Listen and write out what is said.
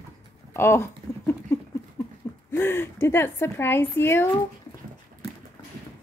Oh. Did that surprise you?